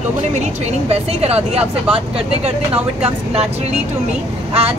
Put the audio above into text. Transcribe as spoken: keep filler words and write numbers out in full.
लोगों ने मेरी ट्रेनिंग वैसे ही करा दी है आपसे बात करते करते। Now it comes naturally to me and.